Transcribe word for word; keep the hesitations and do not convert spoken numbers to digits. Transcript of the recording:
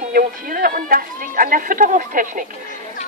Jungtiere und das liegt an der Fütterungstechnik.